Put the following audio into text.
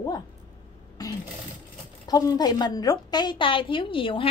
À. Thun thì mình rút cái tay thiếu nhiều ha.